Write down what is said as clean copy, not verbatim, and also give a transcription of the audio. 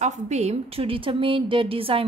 Of beam to determine the design.